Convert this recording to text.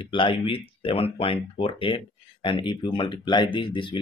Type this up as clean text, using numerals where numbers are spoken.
Multiply with 7.48, and if you multiply this, this will